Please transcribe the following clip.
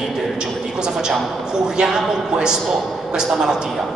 Del giovedì cosa facciamo? Curiamo questa malattia.